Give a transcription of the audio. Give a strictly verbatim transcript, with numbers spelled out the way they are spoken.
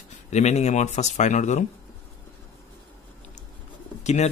Remaining amount first find out गरौँ। किन?